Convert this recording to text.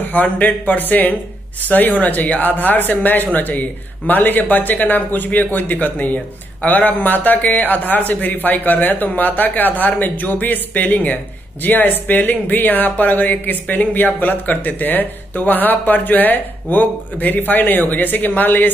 100% सही होना चाहिए, आधार से मैच होना चाहिए। मान लीजिए बच्चे का नाम कुछ भी है, कोई दिक्कत नहीं है। अगर आप माता के आधार से वेरीफाई कर रहे हैं तो माता के आधार में जो भी स्पेलिंग है, जी हाँ, स्पेलिंग भी यहाँ पर अगर एक स्पेलिंग भी आप गलत कर देते हैं तो वहां पर जो है वो वेरीफाई नहीं होगा। जैसे कि मान लीजिए।